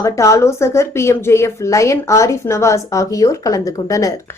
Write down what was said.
மாவட்ட ஆலோசகர் PMJF line Arif Nawaz ஆகியோர் கலந்து கொண்டனர்.